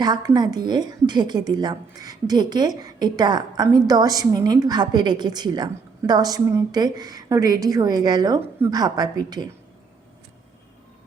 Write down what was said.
ঢাকনা দিয়ে ঢেকে দিলাম। ঢেকে এটা আমি 10 মিনিট ভাপে রেখেছিলাম। 10 মিনিটে রেডি হয়ে গেল ভাপা পিঠে।